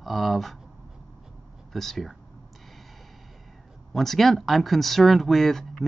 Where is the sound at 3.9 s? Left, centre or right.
Centre.